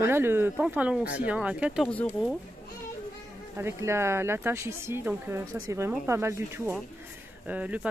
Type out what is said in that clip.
On a le pantalon aussi, hein, à 14 €. Avec la tâche ici, donc ça c'est vraiment pas mal du tout, hein. Le